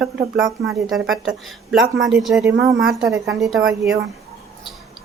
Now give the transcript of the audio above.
ಕೂಡ ಬ್ಲಾಕ್ ಮಾಡಿದ್ದಾರೆ. But block ಮಾಡಿದರೆ ರಿಮೂವ್ ಮಾಡ್ತಾರೆ ಖಂಡಿತವಾಗಿಯೂ.